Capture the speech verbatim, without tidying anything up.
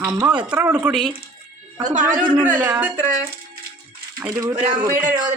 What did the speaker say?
അമ്മ എത്ര കൊടുക്കൂടി? ആ കുട്ടികൾ അത് പാല് കൊടുക്കണല്ലേ? തിന്നണില്ല. എന്തെത്ര? അതിന്റെ വീട്ടുകാർ. അമ്മയുടെ.